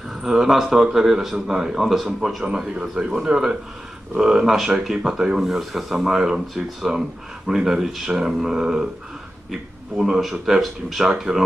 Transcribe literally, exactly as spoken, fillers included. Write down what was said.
Nastavak karijere se zna i onda sam počeo odmah igrati za juniore. Naša ekipa, ta juniorska sa Majerom, Cicom, Mlinarićem i puno još Utevskim, Šakerom.